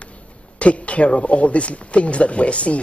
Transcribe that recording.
take care of all these things that we're seeing?